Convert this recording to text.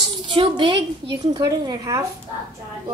Too big, you can cut it in half.